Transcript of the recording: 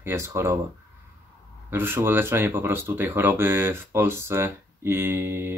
Jest choroba. Ruszyło leczenie po prostu tej choroby w Polsce i